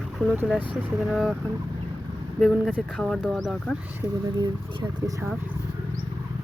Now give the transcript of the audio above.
ফুলও চলে আসছে, সেজন্য এখন বেগুন গাছে খাবার দেওয়া দরকার, সেজন্য দিয়ে দিচ্ছি আজকে সার।